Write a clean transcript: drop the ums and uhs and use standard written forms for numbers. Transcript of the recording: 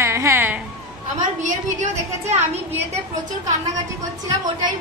হ্যাঁ, আমার বিয়ের ভিডিও দেখেছে, আমি বিয়েতে প্রচুর কান্নাকাটি করছিলাম, ওটাই।